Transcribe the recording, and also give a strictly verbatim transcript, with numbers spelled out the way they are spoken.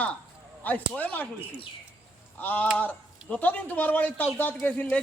আজ ছয় মাস হয়েছে। আর যতদিন তোমার বাড়ির তাউদাত গেছিল।